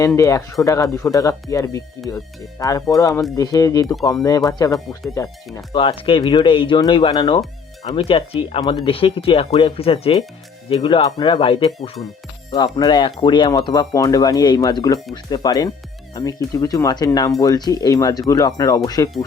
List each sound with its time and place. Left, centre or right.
0.2 s speech: centre